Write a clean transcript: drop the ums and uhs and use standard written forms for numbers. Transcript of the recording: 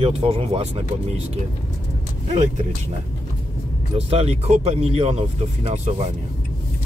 Otworzą własne podmiejskie elektryczne. Dostali kupę milionów do finansowania.